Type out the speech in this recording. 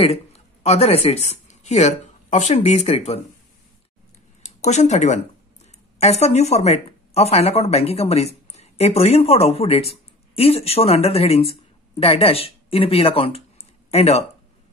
Other assets. Here option D is correct one. Question 31. As per new format of final account banking companies, a provision for doubtful debts is shown under the headings dash dash in a PL account and a